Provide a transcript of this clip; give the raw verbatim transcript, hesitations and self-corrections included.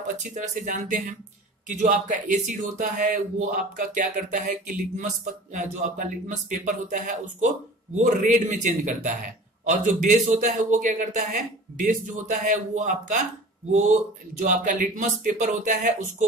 अच्छी तरह से जानते हैं कि जो आपका एसिड होता है वो आपका क्या करता है कि लिटमस जो आपका लिटमस पेपर होता है उसको वो रेड में चेंज करता है, और जो बेस होता है वो क्या करता है, बेस जो होता है वो आपका वो जो आपका लिटमस पेपर होता है उसको।